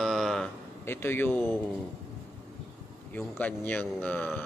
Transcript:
Ito yung kanyang